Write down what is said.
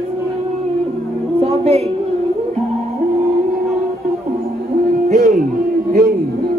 Sobbing. Hey, hey.